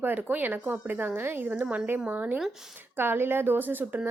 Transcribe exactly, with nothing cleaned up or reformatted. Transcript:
இருக்கும். எனக்கும் அப்படி தாங்க. இது வந்து மண்டே மார்னிங் காலையில் தோசை சுட்டிருந்தேன்.